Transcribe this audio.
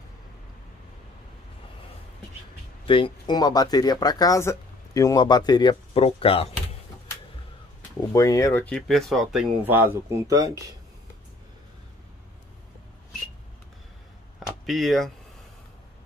Tem uma bateria para casa e uma bateria pro carro. O banheiro aqui, pessoal, tem um vaso com tanque, a pia.